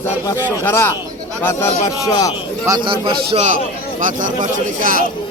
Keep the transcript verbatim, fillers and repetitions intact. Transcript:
হাজার পাঁচশো খারা, পাঁচ হাজার পাঁচশো, পাঁচ হাজার পাঁচশো, পাঁচ হাজার পাঁচশো টাকা।